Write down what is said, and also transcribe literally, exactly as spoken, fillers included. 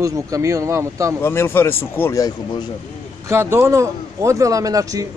Uzmu kamion vamo tamo. Pa milfare su cool, ja ih obožavam. Kad ono, odvela me, znači,